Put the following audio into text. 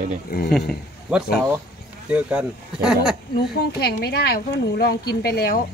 อืม วัดเสาเจอกัน หนูคงแข่งไม่ได้เพราะหนูลองกินไปแล้ว